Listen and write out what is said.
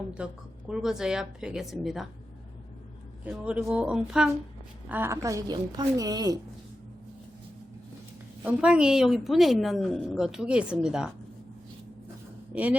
더 굵어져야 펴겠습니다. 그리고 엉팡, 아까 여기 엉팡이 여기 분에 있는 거 두 개 있습니다. 얘네.